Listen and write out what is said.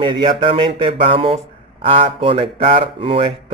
Inmediatamente vamos a conectar nuestro